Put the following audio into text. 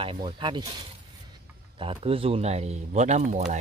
Mồi khác đi. Cá cứ giun này thì vớt lắm mùa này.